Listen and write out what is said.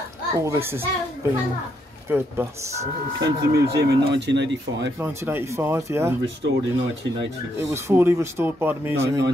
All this has been good bus. Came to the museum in 1985. 1985, yeah. And restored in 1980. It was fully restored by the museum.